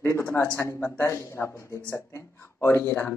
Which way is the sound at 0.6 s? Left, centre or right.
Left.